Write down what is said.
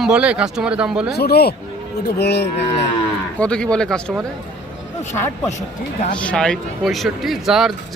বলে কাস্টমারের দাম বলে? ছোট, ওটা বড়। কত কি বলে কাস্টমারে? 60-65। 60-65, যার।